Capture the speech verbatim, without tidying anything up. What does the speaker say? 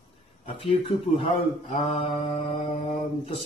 A few kupu hou um, this.